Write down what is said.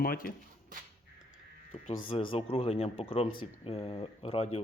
Тобто з заокругленням по кромці радіусу.